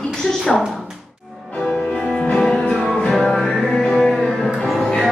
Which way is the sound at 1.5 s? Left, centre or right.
Centre.